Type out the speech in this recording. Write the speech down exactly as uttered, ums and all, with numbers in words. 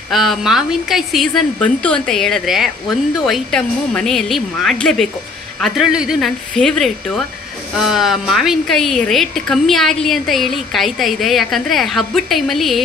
ಮಾವಿನಕಾಯಿ ಸೀಸನ್ ಬಂತು ಅಂತ ಹೇಳಿದ್ರೆ ಒಂದು ಐಟಮ್ಮು ಮನೆಯಲ್ಲಿ ಮಾಡಲೇಬೇಕು. ಅದರಲ್ಲೂ ಇದು ನನ್ನ ಫೇವ್ರೇಟು. ಮಾವಿನಕಾಯಿ ರೇಟ್ ಕಮ್ಮಿ ಆಗಲಿ ಅಂತ ಹೇಳಿ ಕಾಯ್ತಾ ಇದೆ. ಯಾಕಂದರೆ ಹಬ್ಬದ ಟೈಮಲ್ಲಿ.